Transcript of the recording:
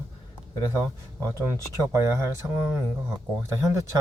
그래서 좀 지켜봐야 할 상황인 것 같고, 자, 현대차.